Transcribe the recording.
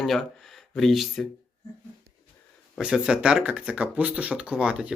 В річці. Ось оце терка, це капусту шаткувати.